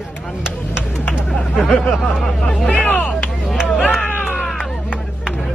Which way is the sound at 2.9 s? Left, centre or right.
Left.